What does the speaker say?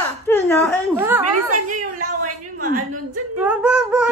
Kinain. Bilisan niyo yung laway niyo, maano dyan.